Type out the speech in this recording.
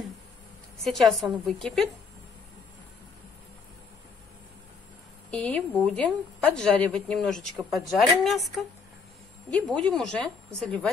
Сейчас он выкипит. И будем поджаривать. Немножечко поджарим мяско. И будем уже заливать.